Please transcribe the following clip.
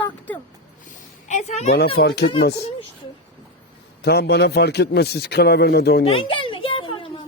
Baktım. Tamam. Bana fark etmez. Kurumuştu. Tamam, bana fark etmez. Siz karar vermeden oynayalım. Ben gelmek istemiyorum.